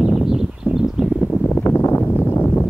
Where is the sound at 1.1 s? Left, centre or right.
Centre.